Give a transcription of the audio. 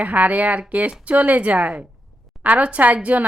হারে আর কেস চলে যায়। আরও চারজন।